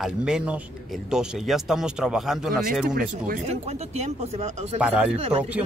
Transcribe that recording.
Al menos el 12. Ya estamos trabajando en hacer un estudio. ¿En cuánto tiempo se va? O sea, para el próximo.